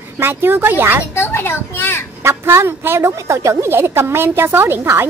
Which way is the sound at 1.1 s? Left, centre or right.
Left.